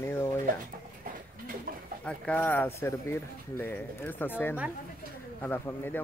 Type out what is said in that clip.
Venido hoy acá a servirle esta cena a la familia.